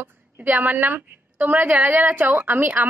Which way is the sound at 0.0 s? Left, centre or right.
Right.